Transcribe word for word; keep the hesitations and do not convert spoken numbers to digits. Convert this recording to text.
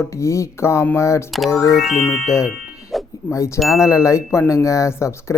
E commerce private limited. My சேனலை like பண்ணுங்கள், subscribe.